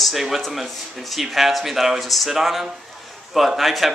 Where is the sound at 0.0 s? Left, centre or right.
Centre.